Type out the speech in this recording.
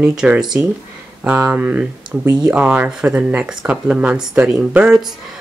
New Jersey. We are, for the next couple of months, studying birds.